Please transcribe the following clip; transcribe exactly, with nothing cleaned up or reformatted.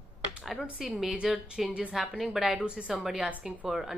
I don't see major changes happening, but I do see somebody asking for.